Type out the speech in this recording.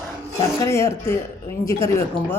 ശർക്കര ചേർത്ത് ഇഞ്ചിക്കറി വെക്കുമ്പോൾ.